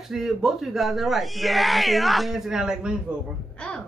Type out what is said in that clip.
Actually, both of you guys are right. I like Mercedes-Benz and I like Range Rover. Oh.